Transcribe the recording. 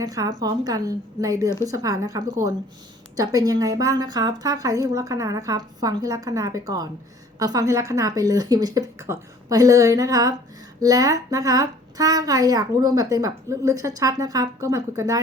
นะคะพร้อมกันในเดือนพฤษภานะครับทุกคน จะเป็นยังไงบ้างนะครับ ถ้าใครที่รู้ลัคนานะครับ ฟังที่ลัคนาไปก่อนเอาฟังที่ลัคนาไปเลย ไม่ใช่ไปก่อนไปเลยนะครับ และนะครับถ้าใครอยากรู้ดวงแบบเต็มแบบลึกๆชัดๆนะครับ ก็มาคุยกันได้